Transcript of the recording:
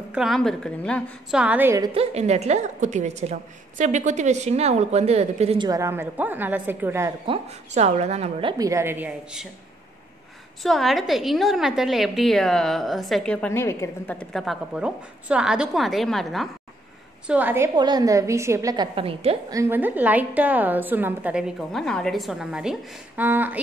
கிராம்பு இருக்கு இல்லைங்களா, ஸோ அதை எடுத்து இந்த இடத்துல குத்தி வச்சிடலாம். ஸோ இப்படி குத்தி வச்சிட்டிங்கன்னா உங்களுக்கு வந்து அது பிரிஞ்சு வராமல் இருக்கும், நல்லா செக்யூர்டாக இருக்கும். ஸோ அவ்வளோதான், நம்மளோட பீடா ரெடி ஆயிடுச்சு. ஸோ அடுத்து இன்னொரு மெத்தடில் எப்படி செக்யூர் பண்ணி வைக்கிறதுன்னு பற்றி தான் பார்க்க போகிறோம். ஸோ அதுக்கும் அதே மாதிரி தான். ஸோ அதே போல் அந்த வி ஷேப்பில் கட் பண்ணிவிட்டு நீங்கள் வந்து லைட்டாக சுண்ணாம்பு தடவிக்கோங்க. நான் ஆல்ரெடி சொன்ன மாதிரி.